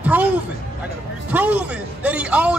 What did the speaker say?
Proven that he owned.